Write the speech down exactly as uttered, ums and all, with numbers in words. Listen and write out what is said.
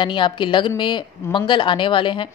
यानी आपके लग्न में मंगल आने वाले हैं।